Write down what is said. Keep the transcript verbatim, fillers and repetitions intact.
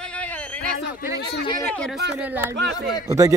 A la próxima yo quiero ser el árbitro. ¿Usted quiere?